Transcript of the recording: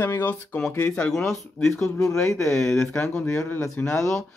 Amigos, como que dice, algunos discos Blu-ray de descargan contenido relacionado.